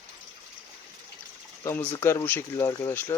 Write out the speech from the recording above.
Damızlıklar bu şekilde arkadaşlar.